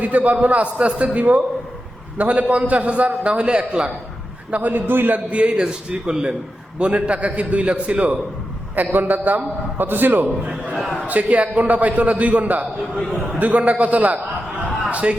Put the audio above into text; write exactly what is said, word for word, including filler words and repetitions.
দিতে পারবো না, আস্তে আস্তে দিব, না হলে পঞ্চাশ হাজার, না হলে এক লাখ, না হলে দুই লাখ দিয়েই রেজিস্ট্রি করলেন। বোনের টাকা কি দুই লাখ ছিল? এক ঘন্টার দাম কত ছিল? সে কি এক ঘন্টা পাইতো না দুই ঘন্টা? দুই ঘন্টা কত লাখ? সে।